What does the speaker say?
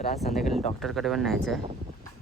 तर आज संध्याकाळी डॉक्टरकडे पण न्यायचं आहे.